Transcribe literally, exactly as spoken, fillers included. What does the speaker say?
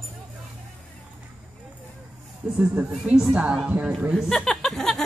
This is the freestyle carrot race.